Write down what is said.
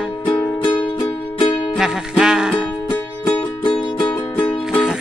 Ja, ja, ja.